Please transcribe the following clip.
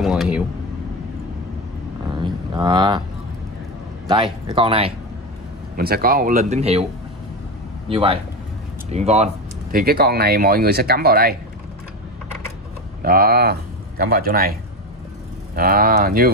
Mọi người hiểu. Đó. Đây, cái con này mình sẽ có một lên tín hiệu như vậy, điện volt. Thì cái con này mọi người sẽ cắm vào đây. Đó, cắm vào chỗ này. Đó, như.